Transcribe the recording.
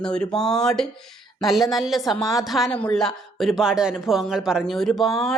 ഒരുപാട് നല്ല നല്ല സമാധാനമുള്ള ഒരുപാട് അനുഭവങ്ങൾ പറഞ്ഞു. ഒരുപാട്.